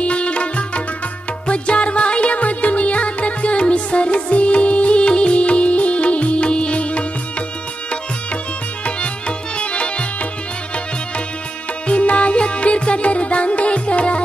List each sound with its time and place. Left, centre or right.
0.0 s sitar: left
1.5 s music: left
9.6 s music: left
11.9 s music: left